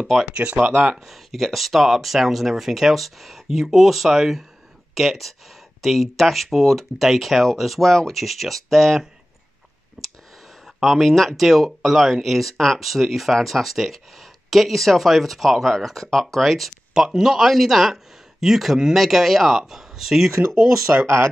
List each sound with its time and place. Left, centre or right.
0.0 s speech: centre
0.4 s speech: right
1.0 s speech: centre
10.0 s a sound: centre
10.8 s speech: centre
20.3 s speech: right
20.9 s speech: right